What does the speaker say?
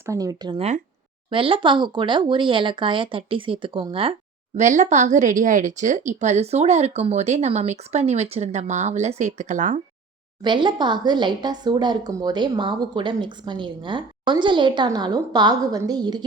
பண்ணி விட்டுருங்க. வெள்ளைப்பாகு கூட ஒரு ஏலக்காயை தட்டி சேர்த்துக்கோங்க. வெள்ளைப்பாகு ரெடி ஆயிடுச்சு. இப்போ அது சூடாக இருக்கும் போதே நம்ம மிக்ஸ் பண்ணி வச்சுருந்த மாவில் சேர்த்துக்கலாம். வெள்ளைப்பாகு லைட்டாக சூடாக இருக்கும் போதே மாவு கூட மிக்ஸ் பண்ணிடுங்க. கொஞ்சம் லேட்டானாலும் பாகு வந்து இறுகி.